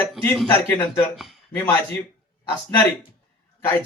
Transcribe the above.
3 तारखेनंतर मी माझी असणारी काय.